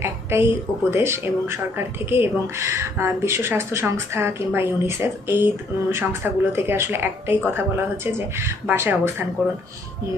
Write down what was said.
একটাই উপদেশ এবং সরকার থেকে এবং বিশ্ব স্বাস্থ্য সংস্থা কিংবা ইউনিসেফ, এই সংস্থাগুলো থেকে আসলে একটাই কথা বলা হচ্ছে যে বাসায় অবস্থান করুন।